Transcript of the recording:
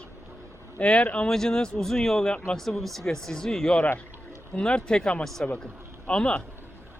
Eğer amacınız uzun yol yapmaksa bu bisiklet sizi yorar. Bunlar tek amaçsa bakın. Ama